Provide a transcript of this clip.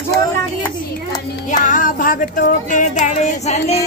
या भक्तों के दर्शन।